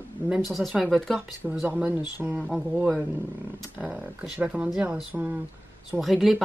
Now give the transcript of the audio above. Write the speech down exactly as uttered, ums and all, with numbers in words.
Même sensation avec votre corps, puisque vos hormones sont en gros, euh, euh, je sais pas comment dire, sont, sont réglées par